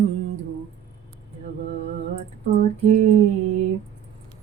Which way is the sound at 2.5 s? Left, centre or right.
Right.